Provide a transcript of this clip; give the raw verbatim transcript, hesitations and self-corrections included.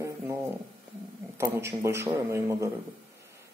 Но там очень большое, оно и много рыбы.